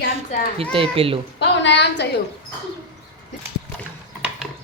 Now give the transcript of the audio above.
आमचा. इथं आहे पिल्लू. पाहुणा आहे आमचा ह्यो.